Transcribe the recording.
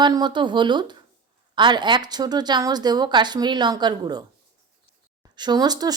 মতো হলুদ আর 1 ছোটো চামচ দেবো কাশ্মীরি লঙ্কার গুঁড়ো। সমস্ত।